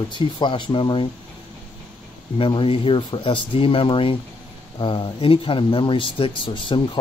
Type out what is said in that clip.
T-flash memory, memory here for SD memory, any kind of memory sticks or SIM